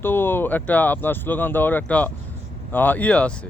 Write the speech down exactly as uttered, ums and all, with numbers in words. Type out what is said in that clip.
তো একটা আপনার স্লোগান দেওয়ার একটা ইয়ে আছে।